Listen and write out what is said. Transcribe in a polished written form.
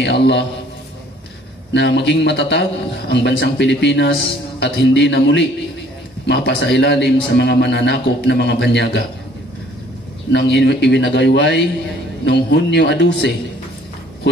Allah na maging matatag ang bansang Pilipinas at hindi na muli mapasailalim sa mga mananakop na mga banyaga. Nang iwinagayway noong Hunyo 12,